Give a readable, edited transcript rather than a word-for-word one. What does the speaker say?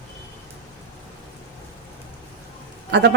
आता.